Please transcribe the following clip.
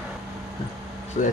So